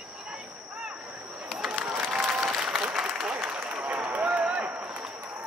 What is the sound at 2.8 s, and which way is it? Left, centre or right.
Applause, right.